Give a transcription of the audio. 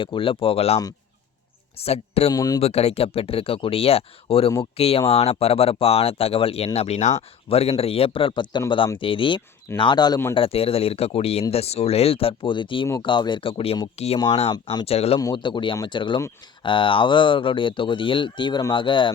வீடியோக்குள்ளே போகலாம். சற்று முன்பு கிடைக்கப்பெற்றிருக்கக்கூடிய ஒரு முக்கியமான பரபரப்பான தகவல் என்ன அப்படின்னா, வருகின்ற ஏப்ரல் 19ஆம் தேதி நாடாளுமன்ற தேர்தல் இருக்கக்கூடிய இந்த சூழலில் தற்போது திமுகவில் இருக்கக்கூடிய முக்கியமான அமைச்சர்களும் மூத்த குடி அமைச்சர்களும் அவர்களுடைய தொகுதியில் தீவிரமாக.